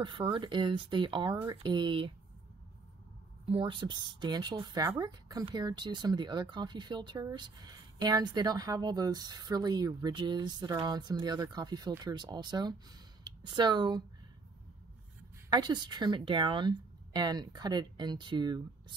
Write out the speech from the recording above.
Preferred is they are a more substantial fabric compared to some of the other coffee filters, and they don't have all those frilly ridges that are on some of the other coffee filters also. So I just trim it down and cut it into